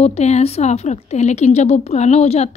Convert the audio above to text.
होते हैं, साफ़ रखते हैं, लेकिन जब वो पुराना हो जाता।